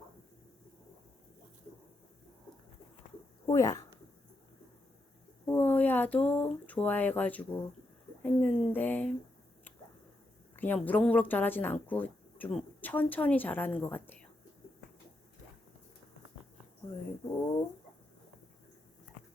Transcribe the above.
호야도 좋아해가지고 했는데 그냥 무럭무럭 자라진 않고 좀 천천히 자라는 것 같아요. 그리고